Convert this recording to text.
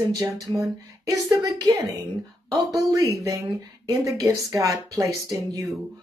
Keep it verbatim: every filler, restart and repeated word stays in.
And gentlemen, is the beginning of believing in the gifts God placed in you.